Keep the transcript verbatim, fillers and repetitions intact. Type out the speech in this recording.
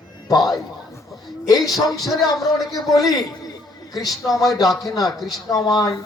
পাই। এই সংসারে আমরা অনেকে বলি, কৃষ্ণ আমায় ডাকে না, কৃষ্ণ আমায়।